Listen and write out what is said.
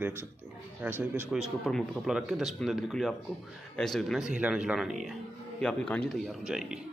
देख सकते हो। ऐसे ही इसको इसके ऊपर मुँह पर कपड़ा रख के 10-15 दिन के लिए आपको ऐसे रख देना, इसे हिलाना झुलाना नहीं है। ये आपकी कांजी तैयार हो जाएगी।